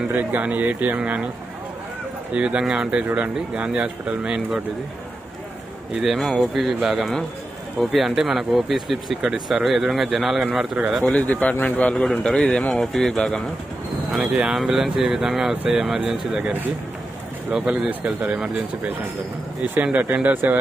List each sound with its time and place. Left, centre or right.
0.1 s speech: right
2.3 s speech: centre
5.9 s speech: centre
11.1 s a man's voice: centre
17.6 s speech: centre